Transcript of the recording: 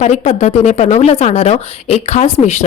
पद्धतीने बनवलं जाणारं एक खास मिश्रण.